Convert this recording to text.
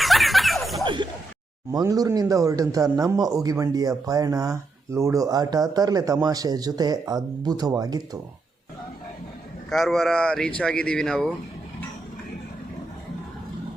ಮಂಗಳೂರಿನಿಂದ ಹೊರಟಂಥ ನಮ್ಮ ಉಗಿಬಂಡಿಯ ಪಯಣ ಲೂಡೋ ಆಟ, ತರಲೆ ತಮಾಷೆಯ ಜೊತೆ ಅದ್ಭುತವಾಗಿತ್ತು. ಕಾರವಾರ ರೀಚ್ ಆಗಿದ್ದೀವಿ ನಾವು.